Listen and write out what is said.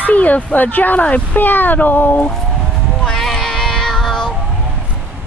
See if a Jedi battle. Well.